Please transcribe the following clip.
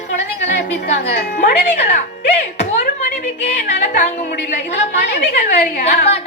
குழந்தைங்க எல்லாம் எப்படி இருக்காங்க? மனைவிகளா? டேய், ஒரு மனைவிக்கே என்னால தாங்க முடியல, இதுல மனைவிகள் வேறயா? ஏப்பா.